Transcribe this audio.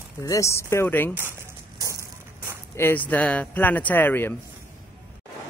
This building is the planetarium.